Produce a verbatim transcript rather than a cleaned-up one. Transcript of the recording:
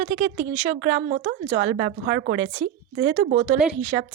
থেকে তিনশো গ্রাম মতো জল ব্যবহার করেছি, যেহেতু বোতলের হিসাব।